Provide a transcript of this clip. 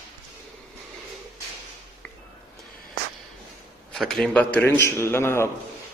فاكرين بقى الترنش اللي أنا